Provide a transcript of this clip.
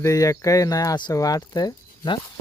एकही नाही असं वाटतंय ना.